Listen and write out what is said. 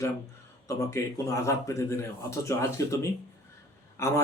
তোমাকে কোনো আঘাত পেতে দিই, অথচ আজকে তুমি আমার।